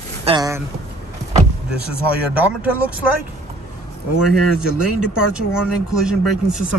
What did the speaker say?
And this is how your odometer looks like. Over here is your lane departure warning, collision braking system.